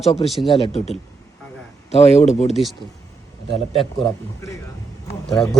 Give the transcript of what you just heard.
Operation झालं total, तेव्हा एवढं बोर्ड दिसतो. त्याला पॅक करू आपण त्याला.